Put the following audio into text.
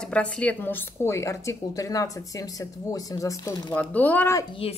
Браслет мужской, артикул 1378 за 102 доллара. Есть.